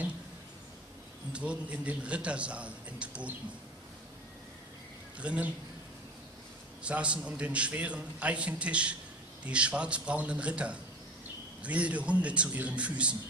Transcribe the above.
Und wurden in den Rittersaal entboten. Drinnen saßen um den schweren Eichentisch die schwarzbraunen Ritter, wilde Hunde zu ihren Füßen.